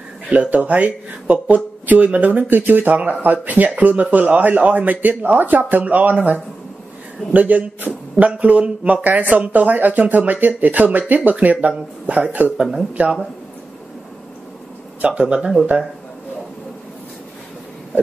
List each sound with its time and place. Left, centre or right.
0.3 s speech: right
7.3 s speech: right
15.0 s speech: right